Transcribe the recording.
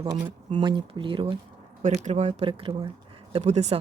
Вами маніпулювати. Перекриваю, перекриваю. Де буде захист.